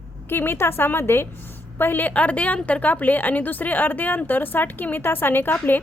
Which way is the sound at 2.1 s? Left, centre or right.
Left.